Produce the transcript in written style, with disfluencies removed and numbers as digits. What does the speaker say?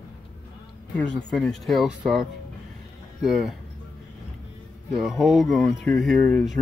Here's the finished tailstock. The hole going through here is